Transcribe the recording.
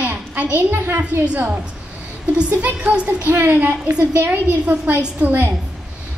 I'm 8.5 years old. The Pacific coast of Canada is a very beautiful place to live.